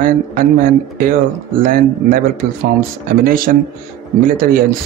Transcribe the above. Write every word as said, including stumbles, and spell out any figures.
Unmanned air, land, naval platforms, ammunition, military and